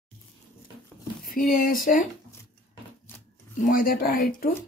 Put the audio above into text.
ফিরে এসে ময়দাটা একটু।